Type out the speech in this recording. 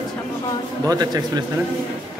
बहुत अच्छा एक्सपीरियंस था ना।